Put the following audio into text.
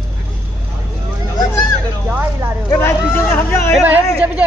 क्या हिला रहे हो? ए भाई पीछे से हम ए भाई पीछे पीछे।